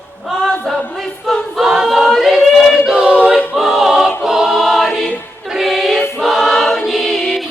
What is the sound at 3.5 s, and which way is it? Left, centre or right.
Choir, centre.